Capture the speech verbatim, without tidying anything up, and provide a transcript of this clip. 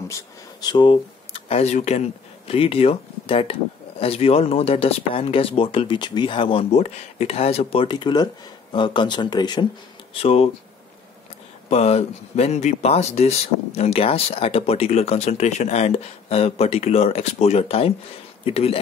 So as you can read here, that as we all know that the span gas bottle which we have on board, it has a particular uh, concentration. So uh, when we pass this uh, gas at a particular concentration and a particular exposure time, it will